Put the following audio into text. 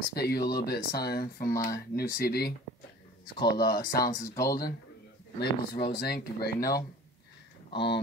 Spit you a little bit something from my new CD. It's called Silence is Golden. Labels Rose Inc. You already know.